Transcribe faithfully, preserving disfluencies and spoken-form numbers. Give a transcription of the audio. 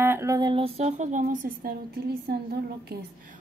Lo de los ojos vamos a estar utilizando lo que es